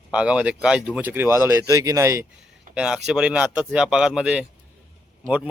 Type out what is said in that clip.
पागामध्ये काय धुमचक्री वाजवला येतोय की नाही, कारण अक्षय पाटीलने आत्ताच ह्या पागामध्ये मोठ.